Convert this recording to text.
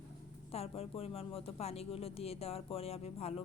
তারপরে পরিমাণ মতো পানিগুলো দিয়ে দেওয়ার পরে আমি ভালো।